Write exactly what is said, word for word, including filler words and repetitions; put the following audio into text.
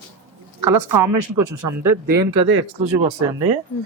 Colours combination చూసామంటే దేనికి అదే ఎక్స్క్లూజివ్ వస్తాయండి.